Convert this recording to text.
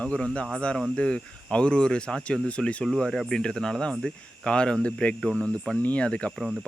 வந்து ஆதாரம் வந்து அவர் ஒரு சாட்சி வந்து சொல்லுவார் அப்படின்றதுனால தான் வந்து காரை வந்து பிரேக் டவுன் வந்து பண்ணி அதுக்கப்புறம் வந்து.